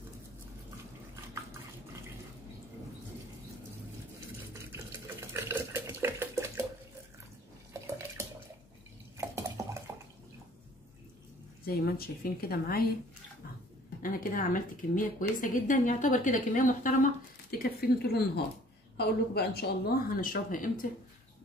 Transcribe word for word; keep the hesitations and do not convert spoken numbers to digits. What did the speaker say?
زي ما أنتم شايفين كده معايا أنا كده عملت كمية كويسة جدا، يعتبر كده كمية محترمه تكفيني طول النهار. هقول لكم بقى ان شاء الله هنشربها إمتى.